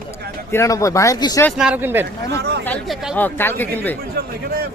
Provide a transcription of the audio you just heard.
93। ভাইয়ের কি শেষ না আরো কিনবেন? ও, কালকে কিনবে।